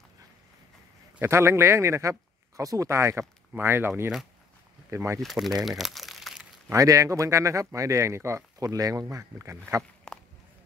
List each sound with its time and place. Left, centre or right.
1.2 s speech: right
4.9 s speech: right
5.2 s speech: centre
5.6 s crumpling: centre
6.7 s speech: right
9.0 s speech: right
10.1 s a sound: centre